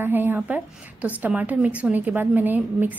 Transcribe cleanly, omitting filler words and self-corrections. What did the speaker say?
है यहाँ पर। तो टमाटर मिक्स होने के बाद मैंने मिक्सी।